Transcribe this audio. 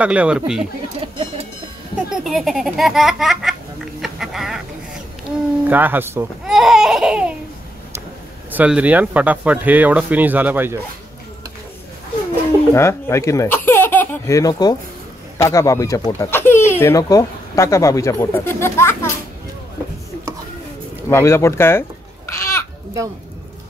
लागल्यावर पी. काय हसतो? चल रियान, फटाफट हे एवढं फिनिश झालं पाहिजे. हा, आहे की नाही? हे नको, टाका बाबीच्या पोटात. ते नको, टाका बाबीच्या पोटात. बाबीचा पोट काय आहे? दम.